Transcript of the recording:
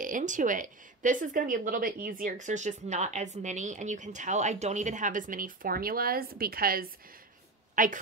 Into it. This is going to be a little bit easier because there's just not as many, and you can tell I don't even have as many formulas because I